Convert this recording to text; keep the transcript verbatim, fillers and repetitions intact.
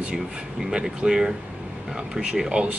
You've you made it clear. I appreciate all the